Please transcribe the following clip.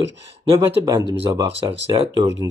Növbəti bəndimizə baxsaq isə 4-cü.